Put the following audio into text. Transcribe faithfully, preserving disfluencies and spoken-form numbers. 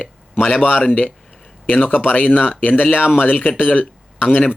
മലബാറിന്റെ എന്നൊക്കെ പറയുന്ന എന്തെല്ലാം മതിൽക്കെട്ടുകൾ അങ്ങനെ.